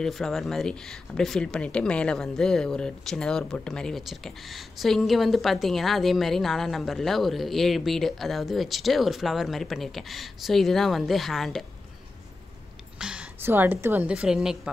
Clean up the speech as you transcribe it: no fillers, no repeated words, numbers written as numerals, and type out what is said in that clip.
Flower மாதிரி அப்படியே fill பண்ணிவிட்டு மேலே வந்து ஒரு சின்னதாக ஒரு பொட்டு மாதிரி வச்சுருக்கேன். ஸோ இங்கே வந்து பார்த்திங்கன்னா அதே மாதிரி 4ஆம் நம்பரில் ஒரு 7 பீடு அதாவது வச்சுட்டு ஒரு ஃப்ளவர் மாதிரி பண்ணியிருக்கேன். ஸோ இதுதான் வந்து ஹேண்டு. ஸோ அடுத்து வந்து ஃப்ரண்ட் நெக்.